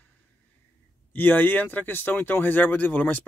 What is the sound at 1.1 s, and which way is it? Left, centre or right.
Speech, left.